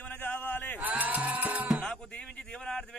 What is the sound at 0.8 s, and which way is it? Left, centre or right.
Music, right.